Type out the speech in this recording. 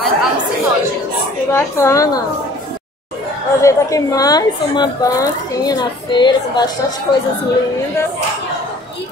Alucinógenos. Que bacana. Gente, aqui mais uma banquinha na feira com bastante coisas lindas.